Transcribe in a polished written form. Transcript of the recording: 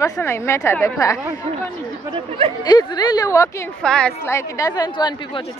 Person I met at the park is really walking fast, like he doesn't want people to.